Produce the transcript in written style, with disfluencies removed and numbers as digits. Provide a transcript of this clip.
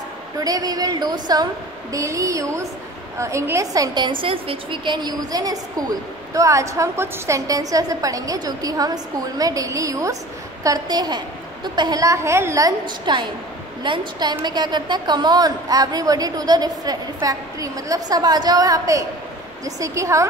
Today we will do some daily use English sentences which we can use in school. तो आज हम कुछ sentences पढ़ेंगे जो कि हम स्कूल में डेली यूज़ करते हैं। तो पहला है lunch time. Lunch time में क्या करते हैं, come on everybody to the refectory, मतलब सब आ जाओ यहाँ पे, जिससे कि हम।